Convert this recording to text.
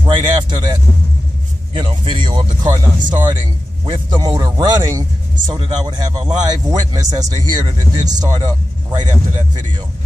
Right after that, you know, video of the car not starting with the motor running, so that I would have a live witness as to hear that it did start up right after that video.